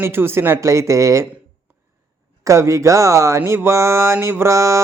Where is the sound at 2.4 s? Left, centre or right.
Right.